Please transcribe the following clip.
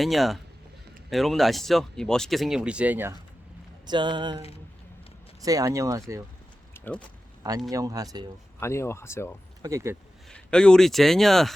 제냐. 네, 여러분들 아시죠? 이 멋있게 생긴 우리 제냐. 짠. Say 안녕하세요. 요? 안녕하세요. 안녕하세요. 오케이, 끝. 여기 우리 제냐.